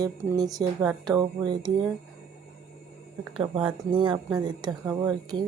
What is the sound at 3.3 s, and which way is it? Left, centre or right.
Speech, right.